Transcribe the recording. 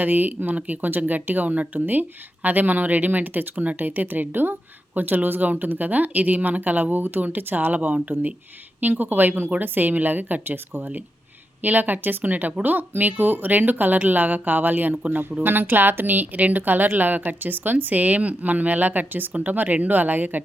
అది మనకి కొంచెం గట్టిగా ఉన్నట్టుంది. అదే మనం రెడీమేడ్ తెచ్చుకున్నట్టయితే థ్రెడ్ కొంచెం లూజ్గా ఉంటుంది కదా, ఇది మనకు అలా ఊగుతూ ఉంటే చాలా బాగుంటుంది. ఇంకొక వైపును కూడా సేమ్ ఇలాగే కట్ చేసుకోవాలి. ఇలా కట్ చేసుకునేటప్పుడు మీకు రెండు కలర్లు లాగా కావాలి అనుకున్నప్పుడు మనం క్లాత్ని రెండు కలర్ లాగా కట్ చేసుకొని సేమ్ మనం ఎలా కట్ చేసుకుంటామో రెండు అలాగే కట్.